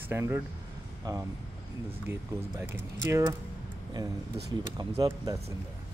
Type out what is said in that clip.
Standard. This gate goes back in here, and this lever comes up, that's in there.